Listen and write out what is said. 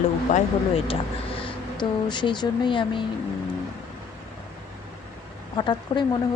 উপায় হলো এটা। তো সেই জন্যই আমি হঠাৎ করেই মনে।